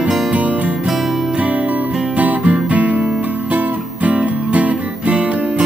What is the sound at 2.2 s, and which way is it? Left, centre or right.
Music, right.